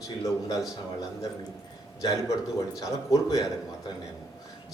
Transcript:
ఉండాల్సిన వాళ్ళందరినీ జాలిపడుతూ వాళ్ళు చాలా కోల్పోయారని మాత్రం నేను.